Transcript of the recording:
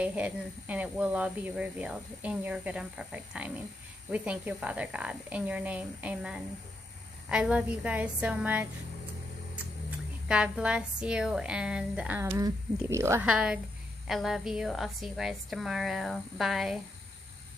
Hidden, and it will all be revealed in your good and perfect timing. We thank you, Father God, in your name. Amen. I love you guys so much. God bless you, and give you a hug. I love you. I'll see you guys tomorrow. Bye.